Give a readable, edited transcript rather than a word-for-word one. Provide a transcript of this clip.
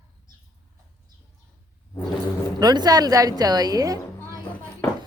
2 సార్లు జాడిచ్చావా అయ్యి?